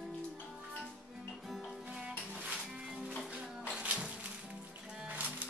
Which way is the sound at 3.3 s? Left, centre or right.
Centre.